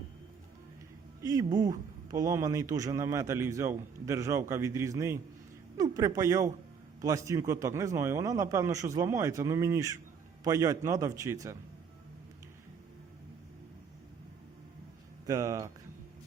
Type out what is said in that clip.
І був поламаний теж на металі, взяв державка відрізний. Ну, припаяв пластинку так. Не знаю, вона, напевно, що зламається, ну мені ж паять треба вчитися. Так.